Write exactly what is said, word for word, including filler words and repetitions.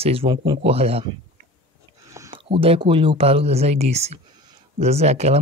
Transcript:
Vocês vão concordar. O Deco olhou para o Zezé e disse: Zezé, aquela